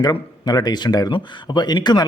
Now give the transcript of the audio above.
നല്ല ടേസ്റ്റ് ഉണ്ടായിരുന്നു. അപ്പോൾ എനിക്ക് നല്ല